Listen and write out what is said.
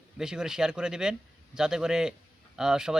বেশি করে শেয়ার করে দিবেন, যাতে করে সবাই।